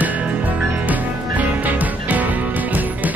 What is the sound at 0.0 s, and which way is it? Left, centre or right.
Music, right.